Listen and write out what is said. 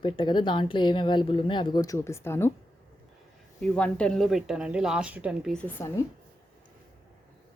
పెట్టా కదా, దాంట్లో ఏం అవైలబుల్ ఉన్నాయో అవి కూడా చూపిస్తాను. ఈ 110లో పెట్టానండి, లాస్ట్ 10 పీసెస్ అని.